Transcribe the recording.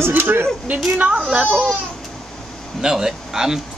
Did you not level? No, I'm.